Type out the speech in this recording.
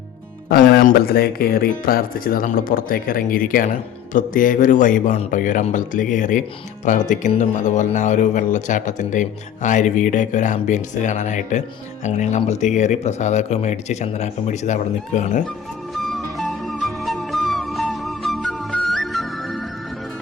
അങ്ങനെ അമ്പലത്തിലേക്ക് കയറി പ്രാർത്ഥിച്ചത് നമ്മൾ പുറത്തേക്ക് ഇറങ്ങിയിരിക്കുകയാണ്. പ്രത്യേക ഒരു വൈബാണ് കേട്ടോ ഈ ഒരു അമ്പലത്തിൽ കയറി പ്രാർത്ഥിക്കുന്നതും അതുപോലെ തന്നെ ആ ഒരു വെള്ളച്ചാട്ടത്തിന്റെയും ആ അരുവിയുടെയൊക്കെ ഒരു ആംബിയൻസ് കാണാനായിട്ട്. അങ്ങനെ ഞങ്ങൾ അമ്പലത്തിൽ കയറി പ്രസാദമൊക്കെ മേടിച്ച് ചന്ദനമൊക്കെ മേടിച്ചത് അവിടെ നിൽക്കുകയാണ്.